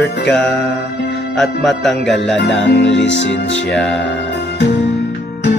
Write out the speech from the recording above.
Ka at matanggalan ng lisensya.